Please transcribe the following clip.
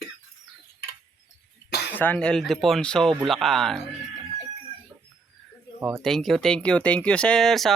San Ildefonso, Bulacan. Oh, thank you, thank you, thank you, sir, sa